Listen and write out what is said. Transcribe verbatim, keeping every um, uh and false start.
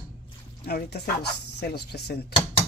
Ahorita se los, se los presento.